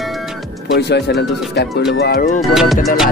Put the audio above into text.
পৰিচয় চেনেলটো ছাবস্ক্ৰাইব কৰি ল'ব। আৰু ব'লক তেনেহ'লে।